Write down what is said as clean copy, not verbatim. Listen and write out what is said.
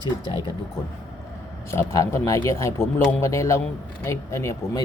ชื่นใจกันทุกคน สอบถามกันมาเยอะให้ผมลงมาในลงในไอเนี่ยผมไม่